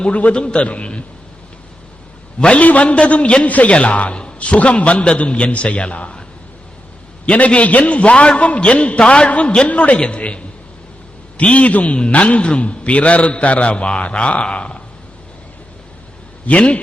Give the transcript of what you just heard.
முழுவதும் தரும். வலி வந்ததும் என் செயலால், சுகம் வந்ததும் என் செயலால். எனவே என் வாழ்வும் என் தாழ்வும் என்னுடையது. தீதும் நன்றும் பிறர் தரவாரா. என்